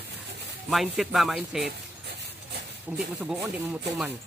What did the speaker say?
Mindset ba, mindset. Kung di mo suguon, di mo mutuman.